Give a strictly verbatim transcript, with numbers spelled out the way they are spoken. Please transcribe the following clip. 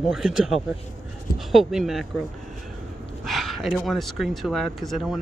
Morgenthaler. Holy mackerel. I don't want to scream too loud because I don't want